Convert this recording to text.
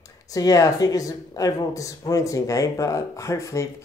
So yeah, I think it's an overall disappointing game, but hopefully